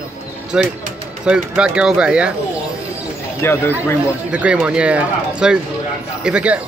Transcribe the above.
So that girl there, yeah? Yeah, the green one. The green one, yeah. So if I get